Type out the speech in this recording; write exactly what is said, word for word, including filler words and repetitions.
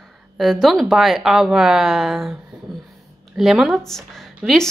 Uh, don't buy our lemonades. We